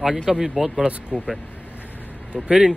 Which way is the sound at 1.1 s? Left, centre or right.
Right.